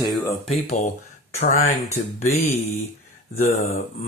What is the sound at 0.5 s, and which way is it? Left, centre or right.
Speech, left.